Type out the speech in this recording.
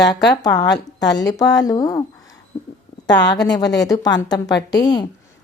కాక తల్లిపాలు తాగనివ్వలేదు పంతం పట్టి.